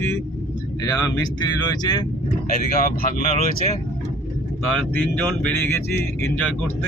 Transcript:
এই যে আমার মিস্ত্রি রয়েছে, এদিকে আমার ভাগনা রয়েছে। তার তিনজন বেরিয়ে গেছি এনজয় করতে।